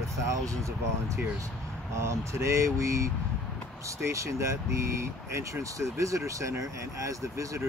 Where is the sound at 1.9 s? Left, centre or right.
Right.